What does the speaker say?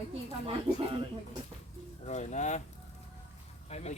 อร่อยนะ